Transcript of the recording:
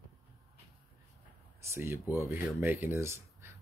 See your boy over here making his